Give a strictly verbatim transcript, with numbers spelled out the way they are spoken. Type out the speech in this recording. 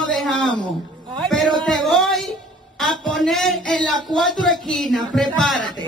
Dejamos, pero te voy a poner en las cuatro esquinas, prepárate.